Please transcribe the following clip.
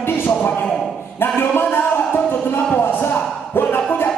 Fundishwa kwa miungu, na ndio maana hawa watoto tunapowazaa wanakuja.